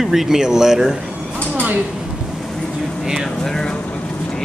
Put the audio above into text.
Read me a letter. I don't want to read you damn letter. I look like your